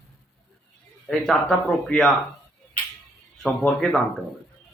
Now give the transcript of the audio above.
এই চারটা প্রক্রিয়া সম্পর্কে জানতে হবে।